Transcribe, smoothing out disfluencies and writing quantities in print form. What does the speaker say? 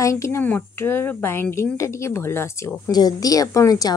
କାହିଁକିନା ମଟରର ବାଇଣ୍ଡିଂଟା ଟିକେ ଭଲ ଆସିବ। ଯଦି ଆପଣ